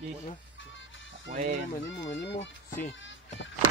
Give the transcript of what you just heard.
Bueno. Me animo, me animo. Sí.